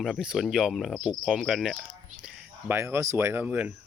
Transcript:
เราไปสวนหย่อมนะครับปลูกพร้อมกันเนี่ย ใบเขาก็สวยครับเพื่อน